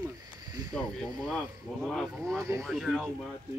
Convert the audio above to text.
Então, vamos lá, vamos lá, vamos subir pro mato aí.